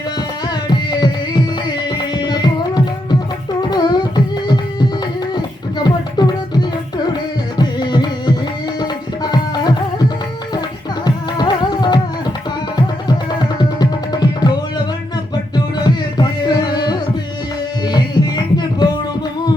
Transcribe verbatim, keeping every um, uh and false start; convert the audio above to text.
பட்டுடுத்தி, இங்க பட்டுடுத்தி பட்டுடுத்தி. ஆ, ஆ, ஆ. கோலவண்ண பட்டுடுத்தி பட்டுடுத்தி. எங்கு எங்கு போகணுமோ.